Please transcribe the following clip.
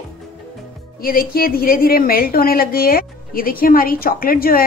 ये देखिए धीरे धीरे मेल्ट होने लग गई है। ये देखिए हमारी चॉकलेट जो है।